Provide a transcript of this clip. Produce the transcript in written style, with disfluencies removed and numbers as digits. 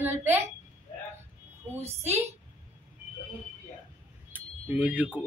Channel पे खुशी music.